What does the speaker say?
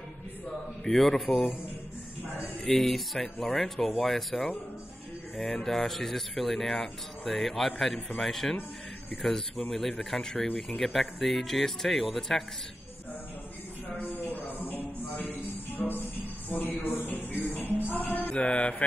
Beautiful Yves Saint Laurent or YSL, and she's just filling out the iPad information because when we leave the country we can get back the GST or the tax. The